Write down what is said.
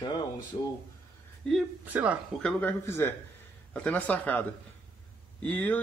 Chão, ou e sei lá, qualquer lugar que eu quiser, até na sacada. E